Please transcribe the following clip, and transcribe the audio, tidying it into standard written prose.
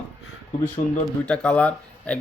খুবই সুন্দর দুইটা কালার।